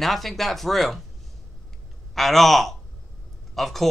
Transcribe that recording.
Not think that through. At all. Of course.